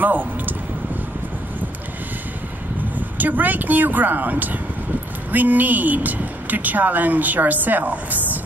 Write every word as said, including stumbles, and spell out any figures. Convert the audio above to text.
Mold. To break new ground, we need to challenge ourselves.